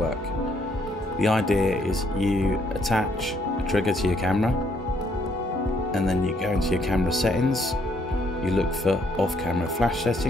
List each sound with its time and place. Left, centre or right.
1.2 s speech: centre
5.9 s speech: centre